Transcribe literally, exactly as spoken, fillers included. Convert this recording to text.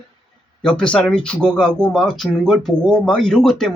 옆에 사람이 죽어가고 막 죽는 걸 보고 막 이런 것 때문에.